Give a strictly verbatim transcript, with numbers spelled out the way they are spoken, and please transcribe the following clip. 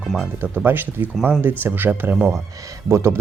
Команди. Тобто, бачите, дві команди — це вже перемога. Бо топ.